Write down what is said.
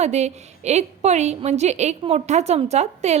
मध्ये एक पळी म्हणजे एक मोठा चमचा तेल.